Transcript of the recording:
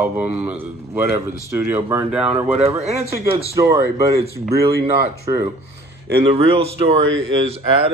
Album, whatever, the studio burned down or whatever. And it's a good story, but it's really not true. And the real story is Adam.